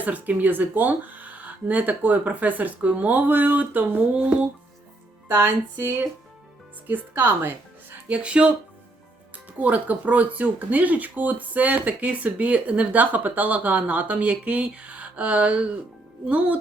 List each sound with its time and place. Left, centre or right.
0.0 s speech: right
4.1 s speech: centre
5.3 s speech: right
7.1 s speech: right
8.0 s speech: centre
9.6 s speech: right